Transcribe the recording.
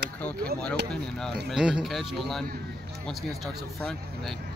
Curl came wide open and made a great catch. O-line once again starts up front, and they